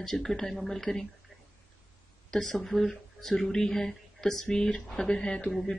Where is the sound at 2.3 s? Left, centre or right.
Centre.